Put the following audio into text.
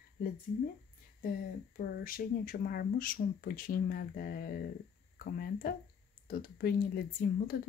Leximi dhe për shenjën që marr më shumë pëlqime dhe komente, do të bëj një lexim më të.